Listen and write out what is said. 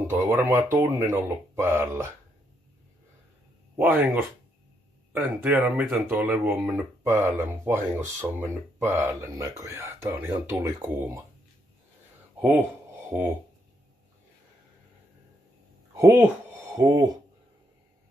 On toi varmaan tunnin ollut päällä. Vahingossa, en tiedä miten tuo levy on mennyt päälle, mutta vahingossa on mennyt päälle näköjään. Tää on ihan tulikuuma. Huh huh. Huh huh.